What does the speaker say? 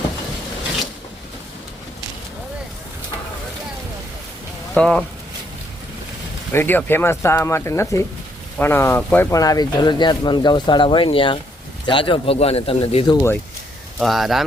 તો video famous થવા માટે નથી, પણ કોઈ પણ આવી જરૂરિયાતમંદ ગૌશાળા હોય ને ત્યાં જાજો, ભગવાને તમને દીધું હોય તો આ રામ.